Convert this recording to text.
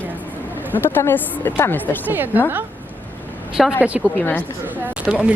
No to tam jest też coś. Jedna, no. Książkę ci kupimy. To.